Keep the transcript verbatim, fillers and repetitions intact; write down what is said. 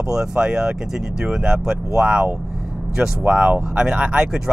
If I uh, continued doing that, but wow, just wow. I mean, I, I could drive.